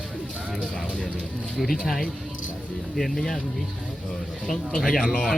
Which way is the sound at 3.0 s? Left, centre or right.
Centre.